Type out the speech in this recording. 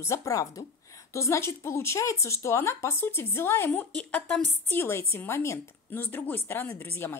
За правду, то значит получается, что она, по сути, взяла ему и отомстила этим моментом. Но с другой стороны, друзья мои,